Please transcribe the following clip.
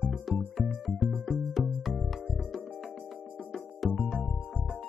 (no speech)